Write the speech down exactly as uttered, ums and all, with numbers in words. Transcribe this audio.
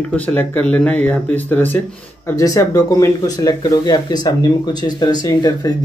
को सेलेक्ट कर लेना है यहाँ पे इस तरह से। अब जैसे आप डॉक्यूमेंट को सेलेक्ट करोगे आपके सामने में कुछ इस तरह से इंटरफेस।